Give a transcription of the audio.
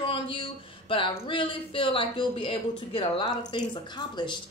On you, but I really feel like you'll be able to get a lot of things accomplished.